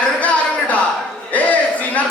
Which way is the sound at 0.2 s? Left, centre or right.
Centre.